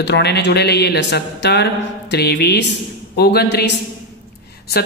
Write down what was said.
તો ત્રણેયને જોડે લઈએ એટલે 17, 23, 29.